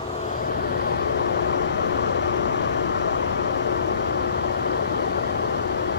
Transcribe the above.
(no speech)